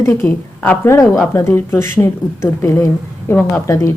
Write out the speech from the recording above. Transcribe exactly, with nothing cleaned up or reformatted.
থেকে আপনারাও আপনাদের প্রশ্নের উত্তর পেলেন এবং আপনাদের।